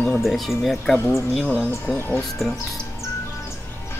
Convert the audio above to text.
Nordeste e acabou me enrolando com os trampos.